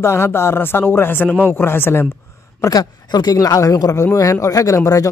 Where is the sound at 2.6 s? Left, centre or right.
Left.